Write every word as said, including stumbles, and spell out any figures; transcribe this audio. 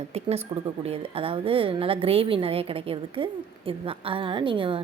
Thickness கொடுக்கக்கூடியது. அதாவது நல்லா கிரேவி நிறைய கிடைக்கிறதுக்கு இதுதான். அதனால் நீங்கள்.